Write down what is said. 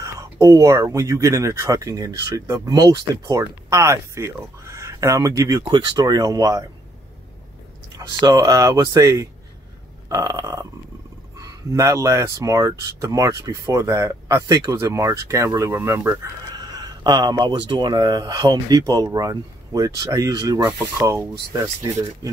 Or when you get in the trucking industry, the most important, I feel. And I'm gonna give you a quick story on why. So I would say, not last March, the March before that, I think it was in March, can't really remember. I was doing a Home Depot run, which I usually run for Kohl's. That's neither,